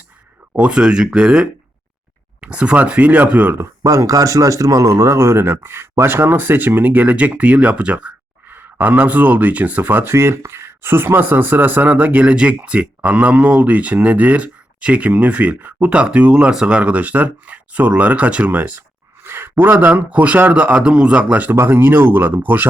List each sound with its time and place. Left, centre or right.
0.5 s speech: centre
3.6 s speech: right